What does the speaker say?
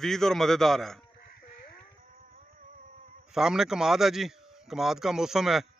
लजीज और मज़ेदार है। सामने कमाद है जी, कमाद का मौसम है।